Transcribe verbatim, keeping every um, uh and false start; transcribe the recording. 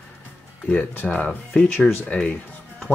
It uh, features a